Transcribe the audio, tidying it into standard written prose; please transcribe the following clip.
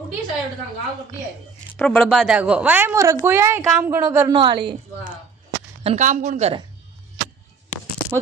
पर बड़बा दागो। वाह, मु रखो या काम घणो करनो वाली। अन काम कुण करे?